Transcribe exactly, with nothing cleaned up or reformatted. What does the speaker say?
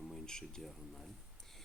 Менша діагональ.